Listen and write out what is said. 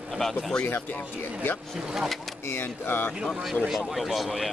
About before you have to empty it. Yep. And oh, little bubble. Little bubble, yeah.